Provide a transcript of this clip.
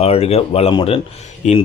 வாழ்க வளமுடன்.